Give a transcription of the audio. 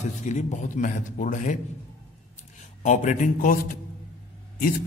के लिए बहुत महत्वपूर्ण है। ऑपरेटिंग कॉस्ट इस।